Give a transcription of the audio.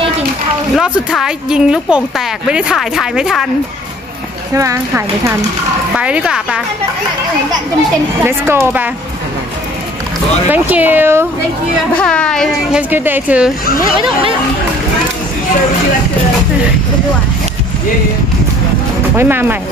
กินข้าว รอบสุดท้ายยิงลูกโป่งแตกไม่ได้ถ่ายถ่ายไม่ทัน ใช่ไหมถ่ายไม่ทัน ไปดีกว่าไป เต็มเต็ม Let's go ไป Thank you. Thank you. Bye. Have a good day too. ไม่ต้องไม่ต้อง ไว้มาใหม่